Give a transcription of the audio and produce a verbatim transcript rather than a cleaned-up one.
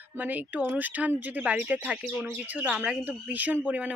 মানে একটু অনুষ্ঠান যদি বাড়িতে থাকে কোনো কিছু, তো আমরা কিন্তু ভীষণ পরিমাণে।